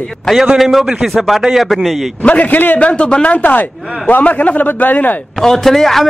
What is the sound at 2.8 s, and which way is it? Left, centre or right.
Speech, left.